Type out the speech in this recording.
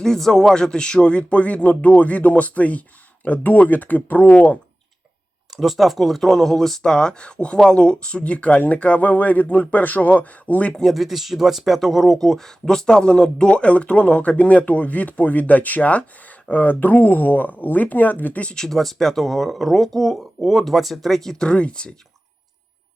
Слід зауважити, що відповідно до відомостей довідки про доставку електронного листа ухвалу судді Кальника ВВ від 01 липня 2025 року доставлено до електронного кабінету відповідача 2 липня 2025 року о 23:30.